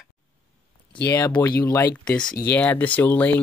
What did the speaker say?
Yeah, boy, you like this. Yeah, this your lane.